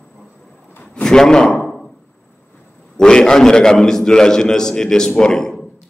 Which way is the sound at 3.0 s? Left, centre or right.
Centre.